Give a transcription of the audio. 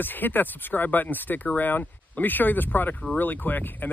Just hit that subscribe button, stick around. Let me show you this product really quick, and